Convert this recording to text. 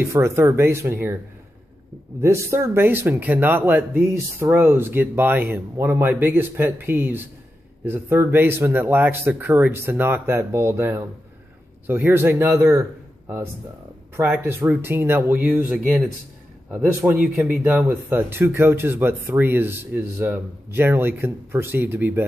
For a third baseman here. This third baseman cannot let these throws get by him. One of my biggest pet peeves is a third baseman that lacks the courage to knock that ball down. So here's another practice routine that we'll use. Again, it's this one you can be done with two coaches, but three is generally perceived to be better.